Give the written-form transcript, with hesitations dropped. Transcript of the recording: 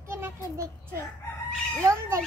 নাকি দেখছে। লোম।